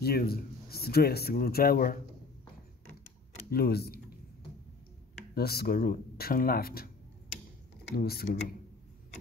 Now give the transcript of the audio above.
Use straight screwdriver, loose the screw, turn left, loose screw.